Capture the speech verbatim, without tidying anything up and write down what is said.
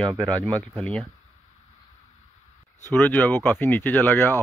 यहाँ पे राजमा की फलियाँ। सूरज जो है वो काफ़ी नीचे चला गया।